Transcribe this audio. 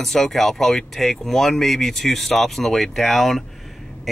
In SoCal, I'll probably take one, maybe two stops on the way down.